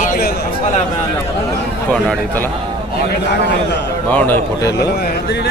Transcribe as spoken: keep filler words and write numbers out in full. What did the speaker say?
బాగున్నాడు ఇతల బాగున్నాయి పొటేళ్ళు.